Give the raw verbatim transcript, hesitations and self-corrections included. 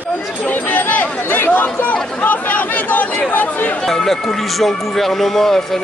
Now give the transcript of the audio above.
Libérez les gros cons enfermés dans les voitures. La collusion gouvernement F N.